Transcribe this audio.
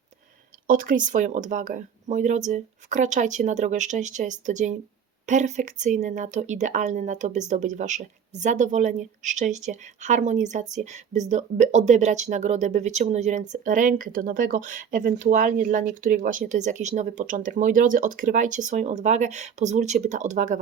Odkryj swoją odwagę. Moi drodzy, wkraczajcie na drogę szczęścia. Jest to dzień perfekcyjny na to, idealny na to, by zdobyć wasze zadowolenie, szczęście, harmonizację, by odebrać nagrodę, by wyciągnąć rękę do nowego, ewentualnie dla niektórych właśnie to jest jakiś nowy początek. Moi drodzy, odkrywajcie swoją odwagę, pozwólcie, by ta odwaga